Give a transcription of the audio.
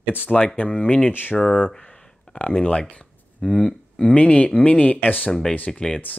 It's like a miniature, I mean like mini Essen basically.